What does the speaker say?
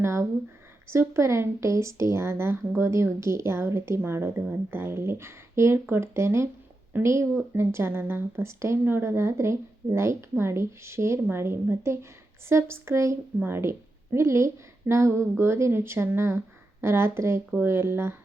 ನಾವು super and ಟೇಸ್ಟಿಯಾದ ಗೋಧಿ ಹುಗ್ಗಿ ಯಾವ ರೀತಿ ಮಾಡೋದು ಅಂತ ಇಲ್ಲಿ ಹೇಳ್ಕೊಡ್ತೇನೆ. ನೀವು ನನ್ನ ಚಾನಲ್ನ ಫಸ್ಟ್ ಟೈಮ್ ನೋಡೋದಾದರೆ ಲೈಕ್ ಮಾಡಿ, ಶೇರ್ ಮಾಡಿ ಮತ್ತು ಸಬ್ಸ್ಕ್ರೈಬ್ ಮಾಡಿ. ಇಲ್ಲಿ ನಾವು ಗೋಧಿ ನುಚ್ಚನ್ನು ರಾತ್ರಿ ಎಲ್ಲ.